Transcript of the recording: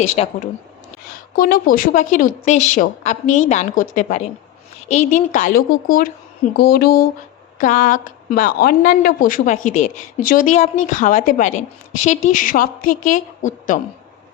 চেষ্টা করুন। কোনো পশু পাখির উদ্দেশ্যেও আপনি এই দান করতে পারেন। এই দিন কালো কুকুর, গরু, কাক বা অন্যান্য পশু পাখিদের যদি আপনি খাওয়াতে পারেন, সেটি সব থেকে উত্তম।